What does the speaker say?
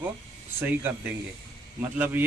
को सही कर देंगे। मतलब ये।